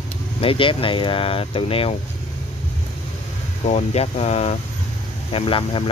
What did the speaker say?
Mấy chép này từ neo côn chắc 25 25.